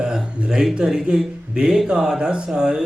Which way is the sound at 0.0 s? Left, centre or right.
Centre.